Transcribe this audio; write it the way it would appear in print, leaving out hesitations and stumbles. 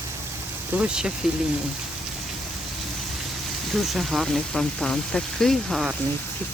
Площа Фелліні. Дуже гарний фонтан, такий гарний. Ці